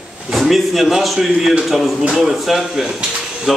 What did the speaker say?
Зміцнення нашої віри та розбудови церкви.